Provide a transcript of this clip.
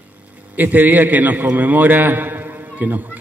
Este día que nos conmemora, que nos